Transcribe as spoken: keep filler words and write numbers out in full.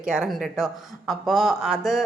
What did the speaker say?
ക്കാറുണ്ട് കേട്ടോ. അപ്പോൾ അത്.